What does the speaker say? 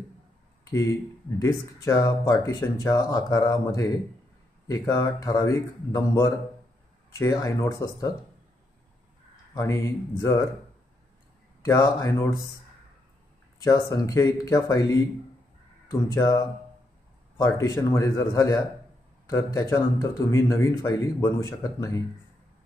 की डिस्कच्या पार्टिशनच्या आकारामध्ये एका ठराविक नंबरचे आयनोड्स असतात आणि जर त्या आयनोड्सच्या संख्येइतक्या फायली तुमच्या पार्टिशनमध्ये जर झाल्या, तर त्याच्यानंतर तुम्ही नवीन फायली बनवू शकत नाही.